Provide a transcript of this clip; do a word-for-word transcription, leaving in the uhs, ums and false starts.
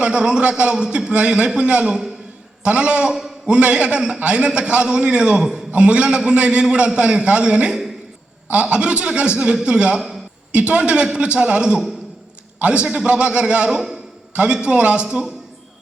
అంటే రెండు రకాల వృత్తి నై- నైపుణ్యాలు తనలో ఉన్నాయి. అంటే అయినంత కాదు, నేను ఏదో ఆ మొగిలన్నకు ఉన్నాయి, నేను కూడా అంతా నేను కాదు, కానీ ఆ అభిరుచులు కలిసిన వ్యక్తులుగా ఇటువంటి వ్యక్తులు చాలా అరుదు. అలిశెట్టి ప్రభాకర్ గారు కవిత్వం రాస్తూ.